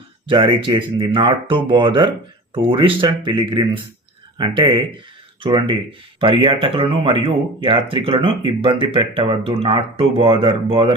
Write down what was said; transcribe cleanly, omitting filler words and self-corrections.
జారీ చేసింది. Not to bother tourist and pilgrims అంటే చూడండి, పర్యాటకులను మరియు యాత్రికులను ఇబ్బంది పెట్టవద్దు. Not to bother, bother.